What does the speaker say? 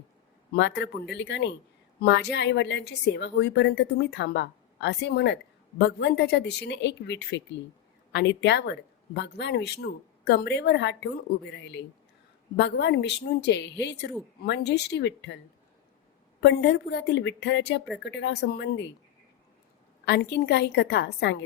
मात्र पुंडलिकाने माझ्या आईवडिलांची सेवा होईपर्यंत तुम्ही थांबा असे म्हणत भगवंताच्या दिशेने एक वीट फेकली आणि त्यावर भगवान विष्णू कमरेवर हात ठेवून उभे राहिले. भगवान विष्णूंचे हेच रूप म्हणजे श्री विठ्ठल. पंढरपुरातील विठ्ठलाच्या प्रकटनासंबंधी आणखीन काही कथा सांगितल्या.